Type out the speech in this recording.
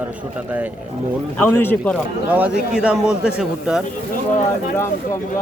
1200 টাকায় মন। এখন হিসেব করো। বাবাজি কি দাম বলতেছে ভুট্টার?